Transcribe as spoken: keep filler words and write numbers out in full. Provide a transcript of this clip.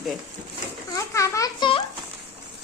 আর খাবার তো।